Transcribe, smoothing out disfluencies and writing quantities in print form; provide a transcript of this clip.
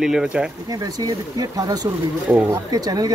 लेना चाहे? देखिए वैसे ये बिकती है 1800 रुपये की, आपके चैनल के।